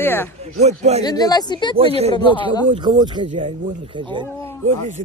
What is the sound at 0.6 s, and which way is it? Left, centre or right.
Speech, right.